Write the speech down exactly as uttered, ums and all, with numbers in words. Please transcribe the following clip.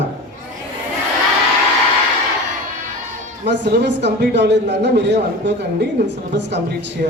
మా syllabus complete అవ్వలేదు నాన్న, మీరేం అనుకోకండి, నేను సిలబస్ కంప్లీట్ చేయాలి.